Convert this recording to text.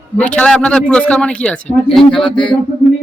এই খেলায় আপনাদের পুরস্কার মানে কি আছে? এই খেলাতে।